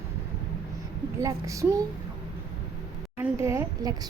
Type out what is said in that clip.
Lakshmi and Lakshmi.